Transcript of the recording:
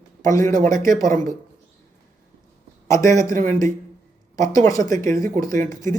പള്ളിയുടെ വടക്കേ പറമ്പ് അദ്ദേഹത്തിന് വേണ്ടി 10 വർഷത്തേക്ക് എഴുതി കൊടുത്തു കഴിഞ്ഞിട്ട്.